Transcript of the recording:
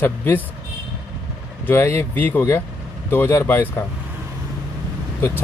26 जो है ये वीक हो गया 2022 का। तो।